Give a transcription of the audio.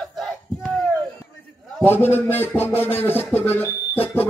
11-12 എന്ന ശക്തമായ.